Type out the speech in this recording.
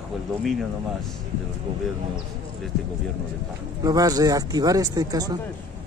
Bajo el dominio nomás de los gobiernos, de este gobierno de facto. ¿Lo va a reactivar este caso?